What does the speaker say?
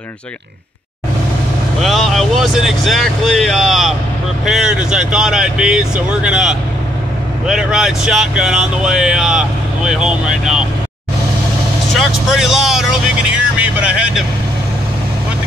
Here in a second. Well, I wasn't exactly prepared as I thought I'd be, so we're gonna let it ride shotgun on the way home right now. This truck's pretty loud. I don't know if you can hear me, but I had to put the